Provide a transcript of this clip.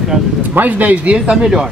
Mais 10 dias ele tá melhor.